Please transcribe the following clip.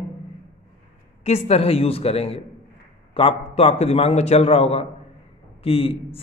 किस तरह यूज़ करेंगे। तो आपके दिमाग में चल रहा होगा कि।